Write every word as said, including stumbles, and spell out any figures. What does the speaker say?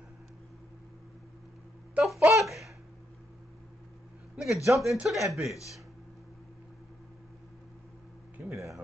The fuck? Nigga jumped into that bitch. Give me that.